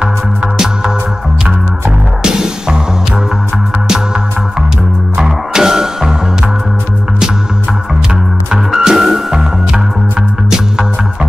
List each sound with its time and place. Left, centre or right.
2.2 s music: centre
5.2 s music: centre
8.5 s music: centre